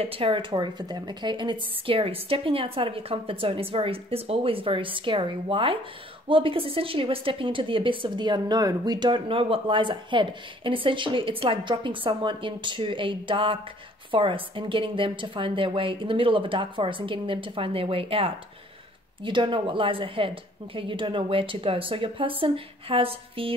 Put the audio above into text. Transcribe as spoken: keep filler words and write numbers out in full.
Territory for them, okay? And it's scary. Stepping outside of your comfort zone is very is always very scary. Why? Well, because essentially we're stepping into the abyss of the unknown. We don't know what lies ahead. And essentially it's like dropping someone into a dark forest and getting them to find their way in the middle of a dark forest and getting them to find their way out. You don't know what lies ahead, okay? You don't know where to go. So your person has fears.